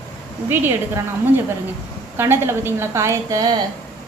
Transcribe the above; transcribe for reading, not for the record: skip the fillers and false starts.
Video எடுக்கிறேன் நான். மூஞ்ச பாருங்க, கன்னத்தில் பார்த்தீங்களா காயத்தை?